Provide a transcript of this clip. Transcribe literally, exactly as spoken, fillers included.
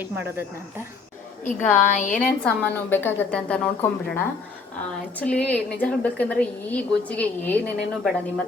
ಹೇಗೆ ಮಾಡೋದನ್ನ ಅಂತ. ಈಗ ಏನೇನು ಸಾಮಾನು ಬೇಕಾಗತ್ತೆ ಅಂತ ನೋಡ್ಕೊಂಬಿಡೋಣ. ಆ್ಯಕ್ಚುಲಿ ನಿಜ ಹೇಳಬೇಕಂದ್ರೆ ಈ ಗೊಜ್ಜಿಗೆ ಏನೇನೇನು ಬೇಡ ನಿಮ್ಮ.